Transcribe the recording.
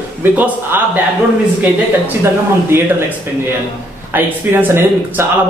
Because ఆ background music అయితే ఖచ్చితంగా మనం థియేటర్లో ఎక్స్ప్లెయిన్ చేయాలి. ఆ ఎక్స్పీరియన్స్ అనేది మీకు చాలా.